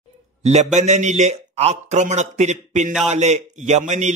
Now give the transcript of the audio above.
ലെബനനിലെ ആക്രമണത്തിന് പിന്നാലെ യമനിലെ